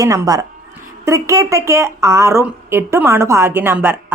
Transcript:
Number. തൃക്കേട്ടയ്ക്ക് 6ഉം 8ഉമാണ് Bhagya number.